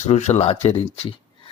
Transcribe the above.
శుశ్రూషలు ఆచరించి.